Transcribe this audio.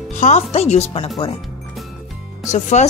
Half தான் use பண்ண போகிறேன். So first